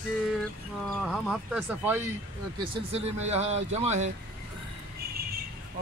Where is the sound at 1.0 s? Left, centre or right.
Centre.